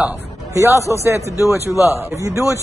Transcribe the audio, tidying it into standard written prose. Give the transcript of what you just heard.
He also said to do what you love. If you do what